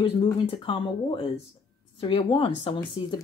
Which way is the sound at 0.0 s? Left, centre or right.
Centre.